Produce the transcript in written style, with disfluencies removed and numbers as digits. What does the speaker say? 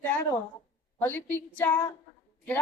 तयार व्हा. ऑलिम्पिकच्या.